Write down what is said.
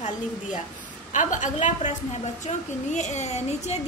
लिख दिया। अब अगला प्रश्न है बच्चों कि नीचे।